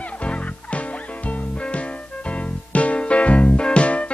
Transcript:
(no speech)